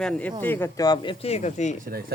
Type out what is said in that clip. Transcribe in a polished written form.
ม่น FC ก็จอบ FC ก็สิ สิได้